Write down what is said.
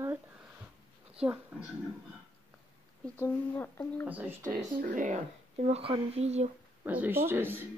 Hier. Wir sind in einer anderen Was ist das, Lea? Ich mache gerade ein Video. Was ist das?